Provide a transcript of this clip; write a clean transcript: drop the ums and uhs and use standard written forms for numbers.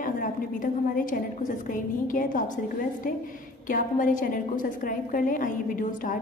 अगर आपने अभी तक हमारे चैनल को सब्सक्राइब नहीं किया है तो आपसे रिक्वेस्ट है कि आप हमारे चैनल को सब्सक्राइब कर लें। आइए वीडियो स्टार्ट।